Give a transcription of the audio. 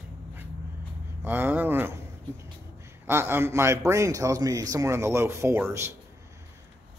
I don't know. My brain tells me somewhere in the low fours.